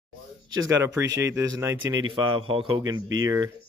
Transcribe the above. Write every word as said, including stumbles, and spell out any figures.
Just gotta appreciate this nineteen eighty-five Hulk Hogan beer.